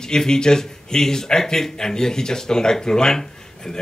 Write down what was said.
If he is active and yet he just don't like to run, and